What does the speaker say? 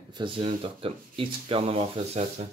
Verzinnen, toch kan iets kan er wel verzetten.